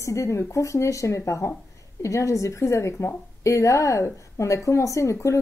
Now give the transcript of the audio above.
Décidé de me confiner chez mes parents, eh bien je les ai prises avec moi. Et là, on a commencé une